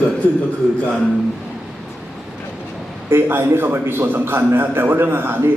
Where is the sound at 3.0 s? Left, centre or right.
Right.